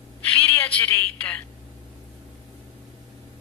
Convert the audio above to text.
Vire à direita.